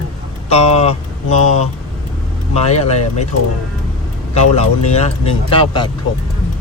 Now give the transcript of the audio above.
ตองอ ไม้อะไรอะไม่โทร เกาเหลาเนื้อ1986